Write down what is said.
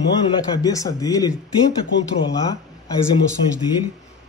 Humano, na cabeça dele, ele tenta controlar as emoções dele.